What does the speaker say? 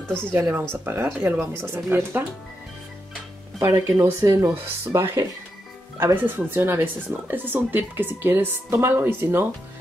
Entonces ya le vamos a apagar, ya lo vamos a sacar. Abierta para que no se nos baje. A veces funciona, a veces no. Ese es un tip que si quieres, tómalo, y si no,